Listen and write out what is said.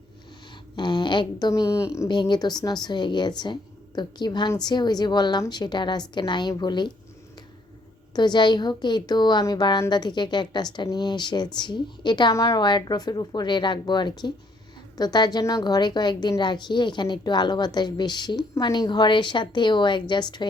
একদমই ভেঙে তছনছ হয়ে গিয়েছে। তো কি ভাঙছে ওই যে বললাম, সেটা আর আজকে নাই বলি। তো যাই হোক, এই তো আমি বারান্দা থেকে ক্যাকটাসটা নিয়ে এসেছি। এটা আমার ওয়ারড্রফের উপরে রাখবো আর কি। তো তার জন্য ঘরে কয়েকদিন রাখি, এখানে একটু আলো বাতাস বেশি, মানে ঘরের সাথে ও অ্যাডজাস্ট হয়ে।